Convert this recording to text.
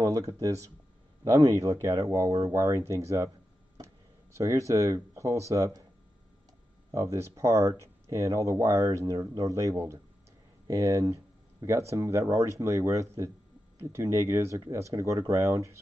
Want to look at this. I'm going to need to look at it while we're wiring things up. So here's a close-up of this part and all the wires, and they're labeled. And we got some that we're already familiar with. The two negatives, that's going to go to ground.